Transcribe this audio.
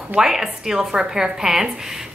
Quite a steal for a pair of pants.